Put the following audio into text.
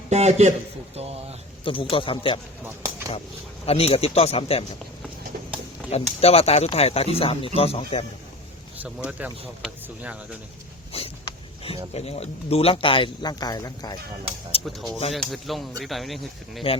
ต่อ7 ต้นฟูกต่อ 3 แต้มครับ อันนี้ก็ติดต่อ3แต้มครับอันแต่ว่าตาสุดท้ายตาที่สามนี่ต่อ2แต้มครับ เสมอแต้มชอบกัดสูงยากแล้วตัวนี้ เป็นยังว่าดูร่างกายร่างกายร่างกาย ผู้โถไม่ได้ฮึดลงนิดหน่อยไม่ได้ฮึดขึ้นเลย แมน